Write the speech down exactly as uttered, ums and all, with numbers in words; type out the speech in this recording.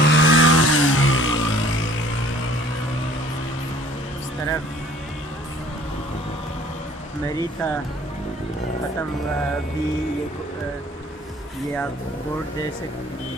उस तरफ मरी था, ख़त्म हुआ। अभी ये ये आप बोर्ड देख सकते।